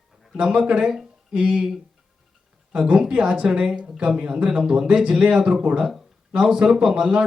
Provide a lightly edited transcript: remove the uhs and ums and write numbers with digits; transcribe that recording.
ನಮ್ಮ ಕಡೆ ಈ ಗುಮ್ಟಿ ಆಚರಣೆ ಕಮ್ಮಿ. ಅಂದ್ರೆ ನಮ್ದು ಒಂದೇ ಜಿಲ್ಲೆ ಆದ್ರೂ ಕೂಡ ನಾವು ಸ್ವಲ್ಪ ಮಲೆನಾಡು.